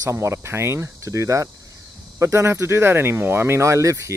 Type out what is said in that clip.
Somewhat a pain to do that, but don't have to do that anymore. I mean, I live here.